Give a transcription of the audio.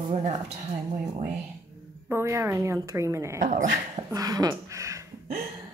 We'll run out of time, won't we? Well, we are only on 3 minutes. All right.